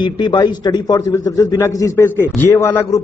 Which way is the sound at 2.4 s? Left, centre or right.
Left.